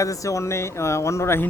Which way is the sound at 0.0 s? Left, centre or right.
Left.